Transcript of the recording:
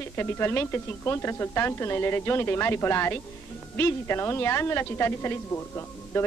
Che abitualmente si incontra soltanto nelle regioni dei mari polari, visitano ogni anno la città di Salisburgo, dove